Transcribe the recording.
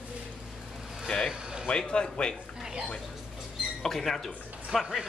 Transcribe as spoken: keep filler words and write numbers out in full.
Okay. Wait till I, wait. Wait. Okay, now do it. Come on, hurry up.